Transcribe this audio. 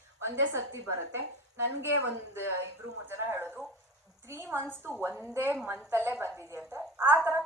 ಒಂದೇ ಸರ್ತಿ ಬರುತ್ತೆ. ನನಗೆ ಒಂದು ಇಬ್ರು ಮೂರು ಜನ ಹೇಳಿದ್ರು, 3 ಮಂತ್ಸ್ದು ಒಂದೇ ಮಂತಲ್ಲೇ ಬಂದಿದೆ ಅಂತ. ಆ ಥರ.